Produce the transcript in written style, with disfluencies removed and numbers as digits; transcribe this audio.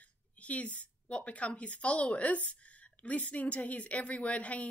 His what become his followers, listening to his every word, hanging